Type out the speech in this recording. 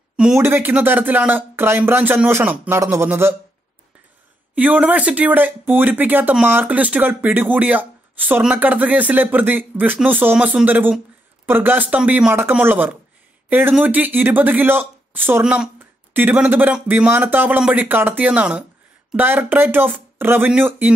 മൂടിവെക്കുന്ന തരത്തിലാണ് ക്രൈംബ്രാഞ്ച് അന്വേഷണം നടന്നുവന്നത്. യൂണിവേഴ്സിറ്റിയുടെ പൂരിപ്പിക്കാത്ത മാർക്ക് ലിസ്റ്റുകൾ പിടികൂടിയ സ്വർണ്ണക്കടത്ത് കേസിലെ പ്രതി വിഷ്ണു സോമസുന്ദരവും പ്രകാശ് തമ്പിയും അടക്കമുള്ളവർ 720 കിലോ സ്വർണം തിരുവനന്തപുരം വിമാനത്താവളം വഴി കടത്തിയെന്നാണ് directorate of revenue.